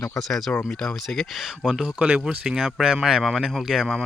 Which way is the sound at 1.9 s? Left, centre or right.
Right.